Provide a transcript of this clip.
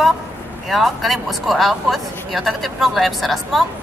Jā, ka nebūs ko elpot, jo tagad ir problēmas ar astmām.